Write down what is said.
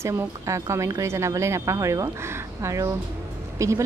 মোক কমেণ্ট কৰি জনাবলৈ নাপাহৰিব। আৰু পিন্ধিবলৈ।